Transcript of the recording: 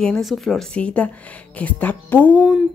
Tiene su florcita que está a punto.